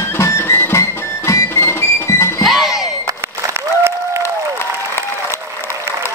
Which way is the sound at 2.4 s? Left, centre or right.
Centre.